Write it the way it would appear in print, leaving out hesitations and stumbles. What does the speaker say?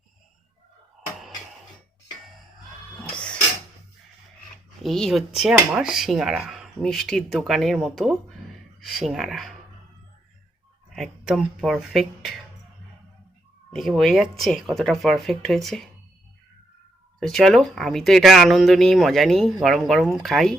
এই হচ্ছে আমার সিঙ্গারা, মিষ্টির দোকানের মতো সিঙ্গারা, একদম পারফেক্ট। দেখে বোঝা যাচ্ছে কতটা পারফেক্ট হয়েছে। তো চলো, আমি তো এটা আনন্দ নিই, মজা নিই, গরম গরম খাই।